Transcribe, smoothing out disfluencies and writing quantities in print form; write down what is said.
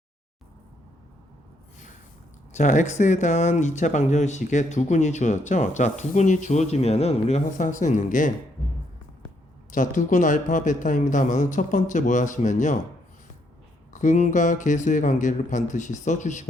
자, x에 대한 2차 방정식에 두 근이 주어졌죠? 자, 두 근이 주어지면은 우리가 항상 할 수 있는 게, 자, 두 근 알파, 베타입니다만 첫 번째 뭐 하시면요. 근과 계수의 관계를 반드시 써주시고.